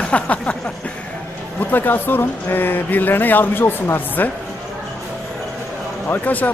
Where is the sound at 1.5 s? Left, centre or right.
Left.